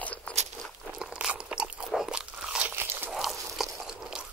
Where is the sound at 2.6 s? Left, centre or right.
Right.